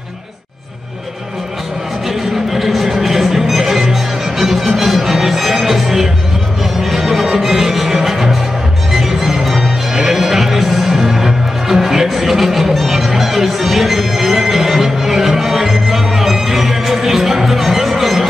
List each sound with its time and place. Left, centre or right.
2.0 s music: centre